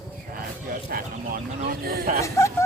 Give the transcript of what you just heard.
เสือสาดเอาหมอนมานอนอยู่ค่ะ